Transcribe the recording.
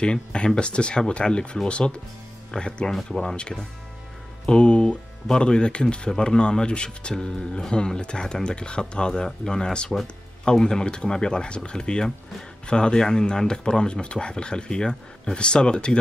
الحين بس تسحب وتعلق في الوسط راح يطلعون لك برامج كذا. وبرضو إذا كنت في برنامج وشفت ال home اللي تحت عندك الخط هذا لونه أسود أو مثل ما قلت لكم أبيض على حسب الخلفية، فهذا يعني ان عندك برامج مفتوحة في الخلفية. في السابق تقدر.